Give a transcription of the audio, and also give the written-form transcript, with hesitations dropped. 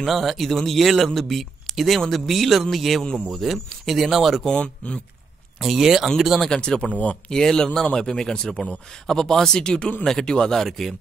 இது வந்து ஏலேருந்து பி, இதே வந்து பியிலேருந்து ஏவுங்கும் போது இது என்னவா இருக்கும்? ஏ அங்கிட்டு தான் கன்சிடர் பண்ணுவோம், ஏல இருந்தால் நம்ம எப்பயுமே கன்சிடர் பண்ணுவோம். அப்போ பாசிட்டிவ் டு நெகட்டிவாக தான் இருக்குது.